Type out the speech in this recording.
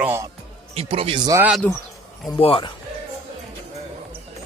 Pronto. Improvisado. Vambora.